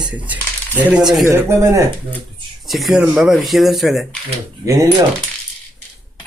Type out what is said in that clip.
Dışarı Çekme beni, çıkıyorum. çekme beni. 4-3. Çıkıyorum baba, bir şeyler söyle. Yeniliyorum.